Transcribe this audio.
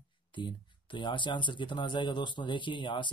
3। तो यहाँ से आंसर कितना आ जाएगा दोस्तों, देखिए यहाँ से।